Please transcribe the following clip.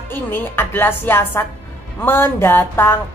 Ini adalah siasat mendatang.